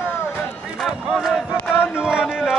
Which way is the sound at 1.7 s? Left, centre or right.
Centre.